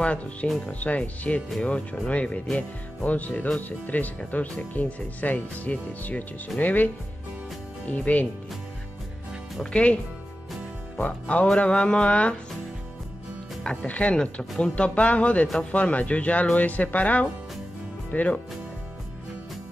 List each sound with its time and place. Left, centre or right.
0.0 s speech: left
9.6 s speech: centre
11.0 s speech: left
13.7 s speech: left